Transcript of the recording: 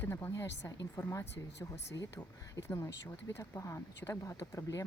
Ти наповняєшся інформацією цього світу, і ти думаєш, що тобі так погано, що так багато проблем.